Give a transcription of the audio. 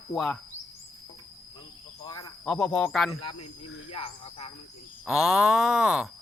กว่า มันพอๆกันอ่ะ อ๋อพอๆกัน เวลาไม่มีหญ้าเอาฟางมันกิน อ๋อ